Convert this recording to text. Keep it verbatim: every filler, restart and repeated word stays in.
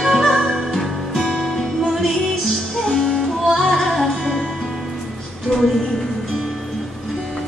無理して笑って一人。